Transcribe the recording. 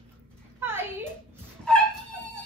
Hi.